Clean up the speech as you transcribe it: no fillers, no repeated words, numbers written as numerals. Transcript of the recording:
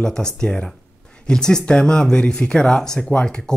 tastiera. Il sistema verificherà se qualche